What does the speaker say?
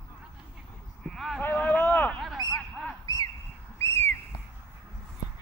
Ahí va, ahí va.